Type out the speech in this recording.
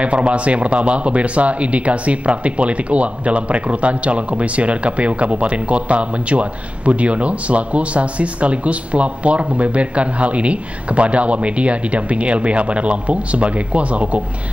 Informasi yang pertama, pemirsa, indikasi praktik politik uang dalam perekrutan calon komisioner KPU Kabupaten Kota mencuat. Budiono selaku saksi sekaligus pelapor membeberkan hal ini kepada awak media didampingi LBH Bandar Lampung sebagai kuasa hukum.